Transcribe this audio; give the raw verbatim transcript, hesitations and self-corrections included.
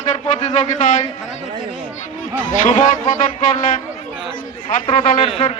প্রতিযোগিতায় শুভ উদ্বোধন করলেন ছাত্র দলের।